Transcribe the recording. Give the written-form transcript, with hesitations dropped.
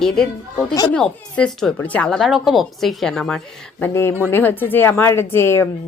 এদের প্রতি তো আমি অবসেসড হয়ে পড়েছি, আলাদা রকম অবসেশন আমার। মানে মনে হচ্ছে যে আমার যে